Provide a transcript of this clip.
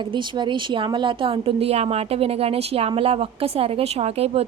జగదీశ్వరి శ్యామలతో అంటుంది. ఆ మాట వినగానే శ్యామల ఒక్కసారిగా షాక్ అయిపోతుంది.